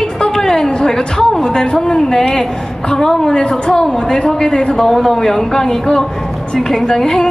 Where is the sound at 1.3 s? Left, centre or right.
Centre.